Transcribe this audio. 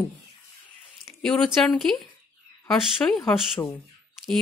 Your উচ্চারণ কি? হর্ষই হর্ষৌ।